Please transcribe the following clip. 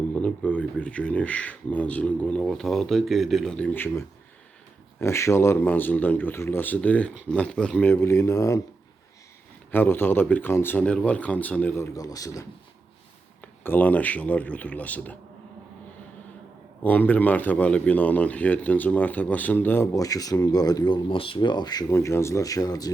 Bunu böyük bir geniş mənzilin qonaq otağıdır. Qeyd elədiyim kimi əşyalar mənzildən götürüləsidir. Mətbəx mebeli ilə hər otaqda bir kondisioner var, kondisionerlər qalasıdır. Qalan əşyalar götürüləsidir. 11 mərtəbəli binanın 7-ci mərtəbəsində Bakı-Sumqayıt yol masivi Abşeron Gənclər Şəhərciyi.